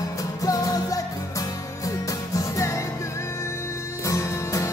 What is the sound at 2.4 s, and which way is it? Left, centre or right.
Music, left.